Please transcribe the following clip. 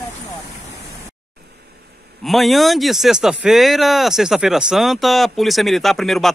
Manhã de sexta-feira, Sexta-feira Santa, Polícia Militar, primeiro